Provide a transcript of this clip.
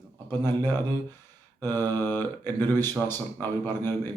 അപ്പം നല്ല അത് എന്റെ ഒരു വിശ്വാസം അവർ പറഞ്ഞ.